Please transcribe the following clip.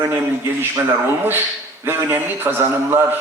Önemli gelişmeler olmuş ve önemli kazanımlar.